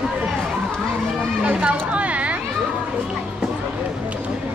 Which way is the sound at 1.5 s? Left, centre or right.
Right.